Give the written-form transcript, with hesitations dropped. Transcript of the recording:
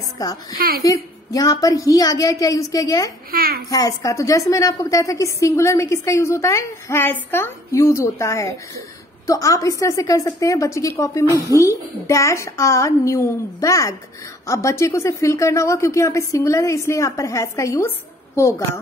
का। फिर यहाँ पर ही आ गया, क्या यूज किया गया है? हैज का। तो जैसे मैंने आपको बताया था कि सिंगुलर में किसका यूज होता है? हैज का यूज होता है। तो आप इस तरह से कर सकते हैं बच्चे की कॉपी में he dash a new bag. अब बच्चे को उसे फिल करना होगा क्योंकि यहाँ पे सिंगुलर है, इसलिए यहाँ पर हैज का यूज होगा।